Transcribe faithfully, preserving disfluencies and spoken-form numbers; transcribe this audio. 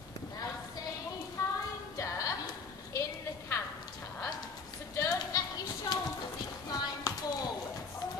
Now stay behind her in the canter, so don't let your shoulders incline forwards.